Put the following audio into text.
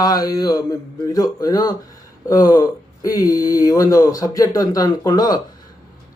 ಇದು ಏನು ಈ ಒಂದು ಸಬ್ಜೆಕ್ಟ್ ಅಂತ ಅಂದ್ಕೊಂಡು.